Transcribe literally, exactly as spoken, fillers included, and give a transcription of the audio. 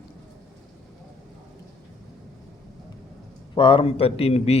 Form thirteen B.